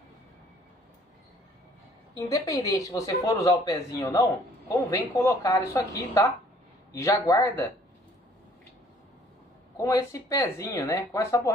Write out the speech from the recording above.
Independente se você for usar o pezinho ou não, convém colocar isso aqui, tá? E já guarda com esse pezinho, né? Com essa borracha.